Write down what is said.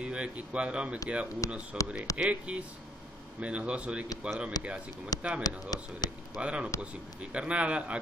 Divido x cuadrado me queda 1 sobre x, menos 2 sobre x cuadrado me queda así como está, menos 2 sobre x cuadrado, no puedo simplificar nada.